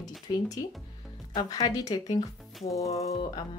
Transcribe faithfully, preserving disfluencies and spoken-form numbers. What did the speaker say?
twenty. I've had it, I think, for a